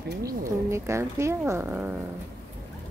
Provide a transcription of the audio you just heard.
국립 깡패요.